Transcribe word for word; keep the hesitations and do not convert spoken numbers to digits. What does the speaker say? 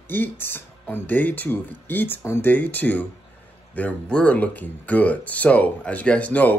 Eats on day two, if he eats on day two, then we're looking good. So, as you guys know,